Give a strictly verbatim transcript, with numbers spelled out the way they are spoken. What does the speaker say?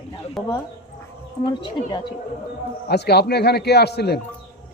বাবা, আমার ছেলে আছে। আজকে আপনি এখানে কে আসছিলেন?